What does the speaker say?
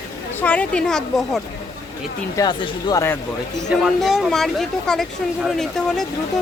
3.5 হাত বহর। এই তিনটা আছে শুধু 2.5 হাত বড়, এই তিনটা সুন্দর মার্জিত কালেকশনগুলো নিতে হলে দ্রুত।